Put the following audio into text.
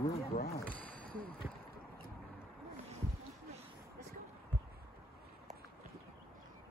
Real grass. Let's go.